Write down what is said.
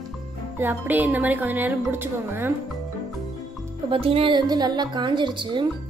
இது அப்படியே இந்த மாதிரி கொஞ்ச நேரம் பிடிச்சிக்கோங்க. இப்போ பார்த்தீங்கன்னா இது வந்து நல்லா காஞ்சிருச்சு.